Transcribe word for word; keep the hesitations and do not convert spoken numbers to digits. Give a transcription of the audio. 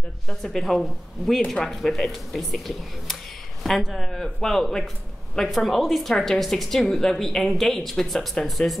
That, that's a bit how we interact with it, basically. And uh, well, like, like from all these characteristics too, that we engage with substances.